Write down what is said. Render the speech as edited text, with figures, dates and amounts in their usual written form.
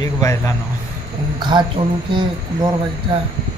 1 ବାଜିଲାନ। ପଙ୍ଖା ଚଲୁଛେ, କୁଲର ବାଗିଟା।